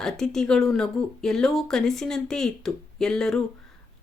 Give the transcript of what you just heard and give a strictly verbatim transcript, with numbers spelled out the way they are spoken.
ಅತಿಥಿಗಳು, ನಗು ಎಲ್ಲವೂ ಕನಸಿನಂತೆ ಇತ್ತು. ಎಲ್ಲರೂ.